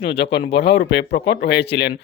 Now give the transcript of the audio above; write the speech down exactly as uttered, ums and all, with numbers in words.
যখন বরাহরূপে প্রকট হয়েছিলেন।